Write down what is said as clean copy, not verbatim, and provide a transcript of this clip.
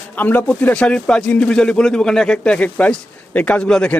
আমরা প্রতিটা শাড়ির প্রাইস ইন্ডিভিজুয়ালি বলে দেবো, কারণ এক একটা এক এক প্রাইস। এই কাজগুলো দেখেন।